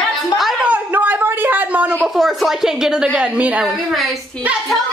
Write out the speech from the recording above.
I've already had mono before, so I can't get it again. Me and Ellie. My iced tea.